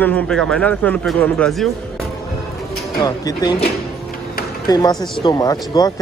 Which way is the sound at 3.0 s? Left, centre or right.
Centre.